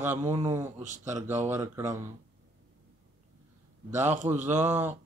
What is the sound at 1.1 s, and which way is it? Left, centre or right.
Speech, centre.